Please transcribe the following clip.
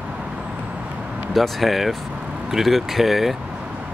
Does have critical care.